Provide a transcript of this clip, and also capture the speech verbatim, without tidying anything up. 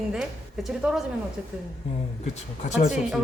매출이 떨어지면 어쨌든 어, 그쵸. 같이 할 수 없어요.